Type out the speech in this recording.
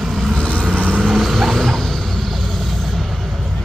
(no speech)